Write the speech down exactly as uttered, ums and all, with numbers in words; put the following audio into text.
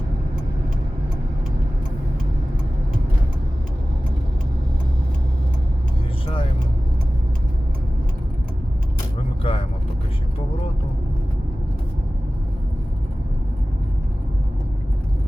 З'їжджаємо, вимикаємо показчик повороту.